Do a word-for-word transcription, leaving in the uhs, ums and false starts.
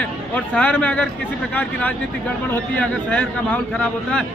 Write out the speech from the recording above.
और शहर में अगर किसी प्रकार की राजनीतिक गड़बड़ होती है, अगर शहर का माहौल खराब होता है।